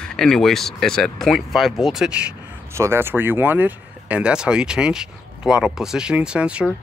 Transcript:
Anyways, it's at 0.5 voltage, so that's where you want it, and that's how you change throttle positioning sensor.